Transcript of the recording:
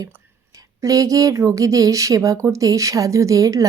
প্লেগের রোগীদের সেবা করতে সাধুদের।